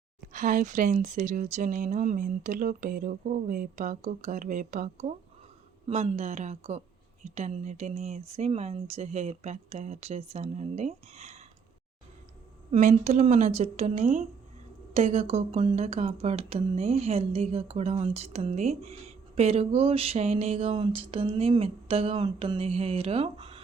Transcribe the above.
Hi friends, ఈరోజు నేను మెంతులు, పెరుగు, వేపాకు, కరివేపాకు, మందారాకు వీటన్నిటిని వేసి మంచి హెయిర్ ప్యాక్ తయారు చేశానండి. మెంతులు మన జుట్టుని తెగకోకుండా కాపాడుతుంది, హెల్తీగా కూడా ఉంచుతుంది. పెరుగు షైనీగా ఉంచుతుంది, మెత్తగా ఉంటుంది హెయిర్.